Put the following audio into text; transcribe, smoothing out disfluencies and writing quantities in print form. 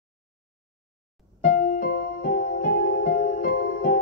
(no speech)